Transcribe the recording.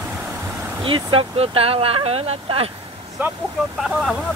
Isso só porque eu tava lavando, tá? Só porque eu tava lavando.